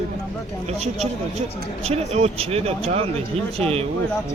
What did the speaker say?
ছেড়ে দাও, ছেড়ে ও ছেড়ে দাও, চাঁদ হিলছে ও।